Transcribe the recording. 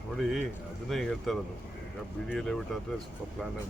ನೋಡಿ, ಅದನ್ನೇ ಹೇಳ್ತಾ ಇರೋದು. ಈಗ BDA layout ಆದರೆ ಸ್ವಲ್ಪ ಪ್ಲ್ಯಾನ್.